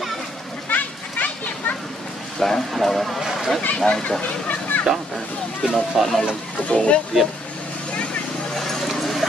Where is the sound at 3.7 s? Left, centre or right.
Left.